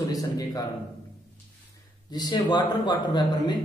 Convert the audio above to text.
Solution के कारण, जिससे water water vapour में।